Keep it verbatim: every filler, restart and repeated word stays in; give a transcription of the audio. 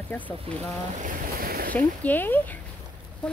Cho Sophie lo sáng chế.